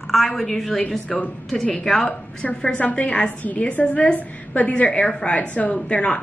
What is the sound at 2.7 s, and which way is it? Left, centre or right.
A woman's voice, left.